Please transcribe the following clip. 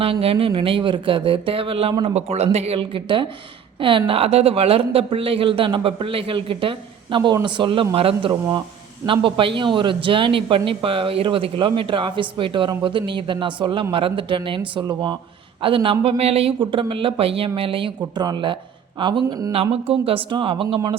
சொன்னாங்கன்னு நினைவு இருக்காது. தேவையில்லாமல் நம்ம குழந்தைகள்கிட்ட, அதாவது வளர்ந்த பிள்ளைகள் தான், நம்ம பிள்ளைகள்கிட்ட நம்ம ஒன்று சொல்ல மறந்துடுவோம். நம்ம பையன் ஒரு ஜேர்னி பண்ணி 20 கிலோமீட்டர் ஆஃபீஸ் போயிட்டு வரும்போது, நீ இதை நான் சொல்ல மறந்துட்டேனேன்னு சொல்லுவோம். அது நம்ம மேலேயும் குற்றம் இல்லை, பையன் மேலேயும் குற்றம் இல்லை. அவங்க நமக்கும் கஷ்டம், அவங்க மனசும்.